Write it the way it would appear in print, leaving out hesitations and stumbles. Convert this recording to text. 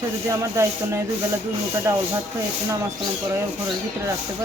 সে যদি আমার দায়িত্ব নেয়, দুই বেলা দুই মুঠা ডাউল ভাত খাই, একটু নামাজ কালাম পড়ায় ওর ঘরের ভিতরে রাখতে পারে।